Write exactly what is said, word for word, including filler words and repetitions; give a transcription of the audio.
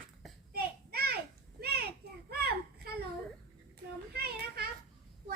เตะได้แม่จะเพิ่มขนมขนมให้นะครับ